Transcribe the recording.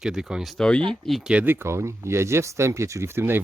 Kiedy koń stoi i kiedy koń jedzie w stępie, czyli w tym.